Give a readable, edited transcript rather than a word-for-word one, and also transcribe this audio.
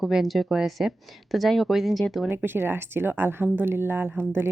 খুব এনজয় করেছে। তো যাই হোক, ওই দিন যেহেতু অনেক বেশি রাশ ছিল, আলহামদুলিল্লাহ আলহামদুলিল্লাহ।